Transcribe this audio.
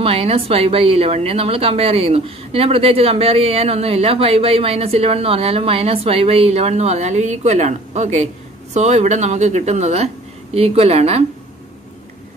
-5 by 11-നെ നമ്മൾ compare ചെയ്യുന്നു. ഇതിനെ പ്രത്യേകിച്ച് കമ്പയർ ചെയ്യാനൊന്നുമില്ല. 5 ബൈ -11 എന്ന് പറഞ്ഞാലും -5 ബൈ 11 എന്ന് പറഞ്ഞാലും ഈക്വൽ ആണ്. ഓക്കെ, സോ ഇവിടെ നമുക്ക് കിട്ടുന്നത് ഈക്വൽ ആണ്.